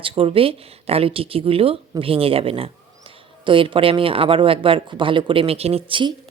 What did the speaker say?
করবে, তাহলে টিক্কিগুলো ভেঙে যাবে না। তো এরপরে আমি আবারও একবার খুব ভালো করে মেখে নিচ্ছি।